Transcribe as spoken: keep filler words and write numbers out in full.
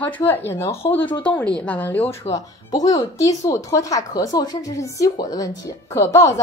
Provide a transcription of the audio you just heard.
超车也能 hold 得住动力，慢慢溜车，不会有低速拖沓、咳嗽，甚至是熄火的问题。可暴躁。